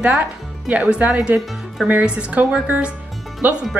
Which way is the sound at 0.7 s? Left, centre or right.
Right.